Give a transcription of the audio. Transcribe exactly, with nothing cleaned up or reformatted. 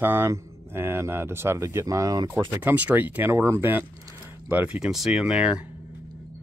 Time, and I decided to get my own. Of course, they come straight. You can't order them bent, but if you can see in there,